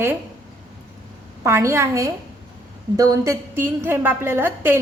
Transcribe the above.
पाणी आहे, 2 ते 3 थेंब आपल्याला तेल.